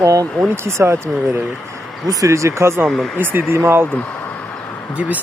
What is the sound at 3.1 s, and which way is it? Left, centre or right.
Speech, right.